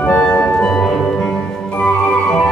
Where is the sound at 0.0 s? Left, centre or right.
Centre.